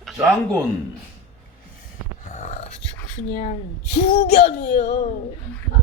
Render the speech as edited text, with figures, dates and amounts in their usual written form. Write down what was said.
짱군. 그냥 죽여줘요.